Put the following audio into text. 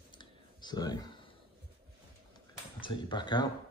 So I'll take you back out.